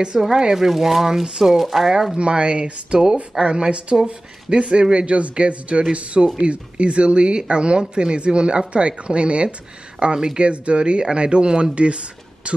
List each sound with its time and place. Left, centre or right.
0.2 s speech: centre
2.1 s speech: right